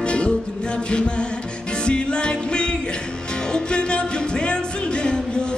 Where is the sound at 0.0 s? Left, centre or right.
Left.